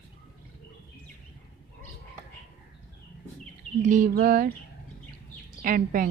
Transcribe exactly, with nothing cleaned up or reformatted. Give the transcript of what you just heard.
Liver and pancreas.